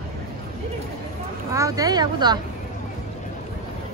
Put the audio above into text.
ཝའོ་དེ་ཡག་པོ་འདུག་